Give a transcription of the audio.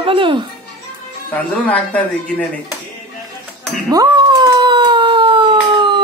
సందులో నాకుతుంది గిన్నెని.